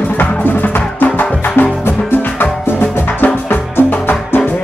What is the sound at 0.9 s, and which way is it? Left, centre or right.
Music, left.